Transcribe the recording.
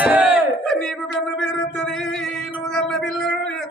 నీకు కన్న పేరుస్తుంది, నువ్వు కన్న పిల్లలు.